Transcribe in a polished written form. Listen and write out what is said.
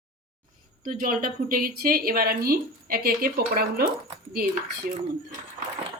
তো জলটা ফুটে গেছে, এবার আমি একে একে পকোড়াগুলো দিয়ে দিচ্ছি ওর মধ্যে।